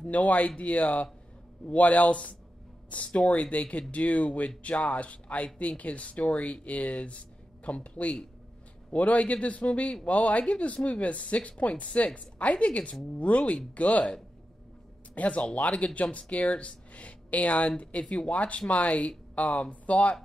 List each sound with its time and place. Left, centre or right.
0.0 s speech: left
15.1 s speech: left